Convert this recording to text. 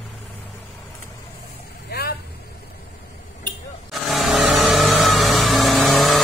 Siap. Yuk.